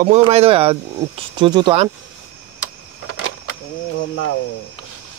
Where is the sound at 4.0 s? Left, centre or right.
Left.